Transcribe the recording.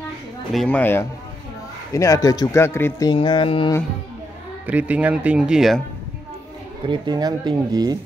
5 ya. Ini ada juga keritingan tinggi ya. Keritingan tinggi.